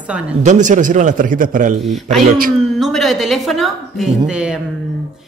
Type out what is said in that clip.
Zona. ¿Dónde se reservan las tarjetas para el 8? Hay un número de teléfono.